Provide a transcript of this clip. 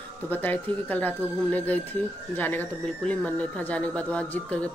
तो बताई थी कि कल रात को घूमने गई थी, जाने का तो बिल्कुल ही मन नहीं था। जाने के बाद वहाँ जिद करके।